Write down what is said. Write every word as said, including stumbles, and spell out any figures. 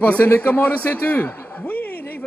Pensez, mais comment le sais-tu?